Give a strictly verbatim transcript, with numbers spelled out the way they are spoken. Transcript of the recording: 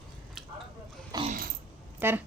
तर.